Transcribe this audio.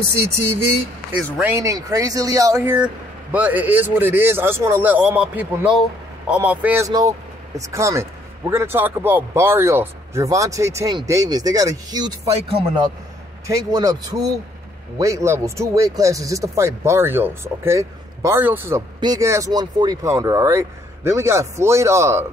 CTV is raining crazily out here, but it is what it is. I just want to let all my people know, all my fans know, it's coming. We're going to talk about Barrios, Gervonta Tank Davis. They got a huge fight coming up. Tank went up 2 weight levels, 2 weight classes just to fight Barrios, okay? Barrios is a big-ass 140-pounder, all right? Then we got Floyd.